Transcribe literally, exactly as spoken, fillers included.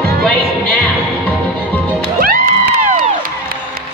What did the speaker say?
Right now.